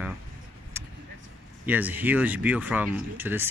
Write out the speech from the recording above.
Yes, huge view from to the